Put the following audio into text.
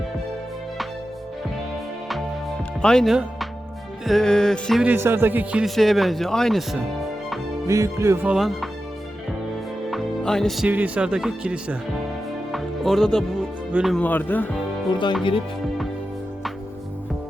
Aynı Sivrihisar'daki kiliseye benziyor. Aynısı. Büyüklüğü falan. Aynı Sivrihisar'daki kilise. Orada da bu bölüm vardı. Buradan girip.